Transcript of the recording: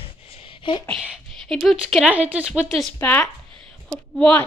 Hey, Boots, can I hit this with this bat? What?